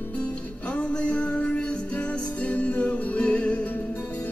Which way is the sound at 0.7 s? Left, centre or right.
Left.